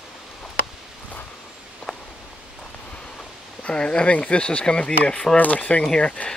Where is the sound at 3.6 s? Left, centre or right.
Centre.